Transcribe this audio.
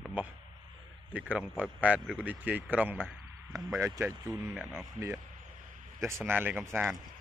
របស់ទីក្រុងប៉ោយប៉ែតឬក៏ជាយក្រុងបាទដើម្បីឲ្យចែកជូនអ្នកនរគ្នាទស្សនាលេងកម្សាន្ត។